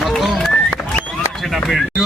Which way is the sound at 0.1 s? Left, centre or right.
Centre.